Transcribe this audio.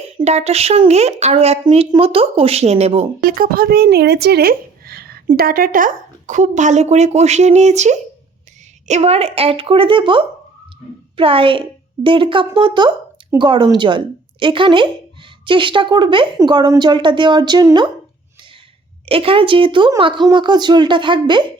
ডাঁটার সঙ্গে আরও 1 মিনিট মতো কষিয়ে নেব। হালকাভাবে নেড়ে চেড়ে ডাঁটাটা খুব ভালো করে কষিয়ে নিয়েছি। এবার অ্যাড করে দেব প্রায় 1.5 কাপ মতো গরম জল। এখানে চেষ্টা করবে গরম জলটা দেওয়ার জন্য। এখানে যেহেতু মাখো মাখো ঝোলটা থাকবে।